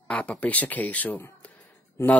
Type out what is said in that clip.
A papeisa khei su. No.